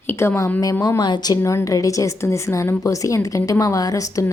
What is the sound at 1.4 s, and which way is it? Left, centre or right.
Speech, left.